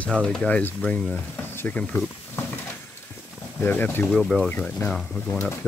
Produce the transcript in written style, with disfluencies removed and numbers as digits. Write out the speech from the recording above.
How the guys bring the chicken poop. They have empty wheelbarrows right now. We're going uphill.